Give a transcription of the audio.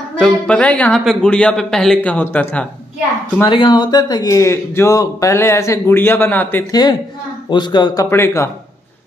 तो पता है यहाँ पे गुड़िया पे पहले क्या होता था? क्या? तुम्हारे यहाँ होता था ये जो पहले ऐसे गुड़िया बनाते थे? हाँ। उसका कपड़े का।